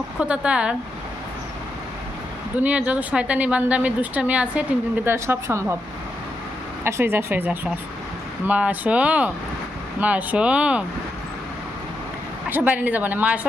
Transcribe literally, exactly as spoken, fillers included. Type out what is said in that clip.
দক্ষতা তার, দুনিয়ার যত শয়তানি বান্দামি দুষ্টামি আছে টিনটিনকে তার সব সম্ভব। আসো, এই আসো, এই আসো, আসো মা, আসো মা, আসো, আসো, বাইরে নিয়ে যাবো না মা, আসো।